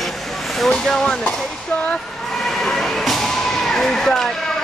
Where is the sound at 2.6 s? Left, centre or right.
Centre.